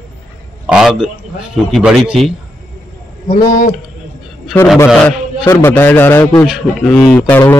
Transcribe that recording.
आग चूंकि बड़ी थी। सर बताया जा रहा है कुछ करोड़ों।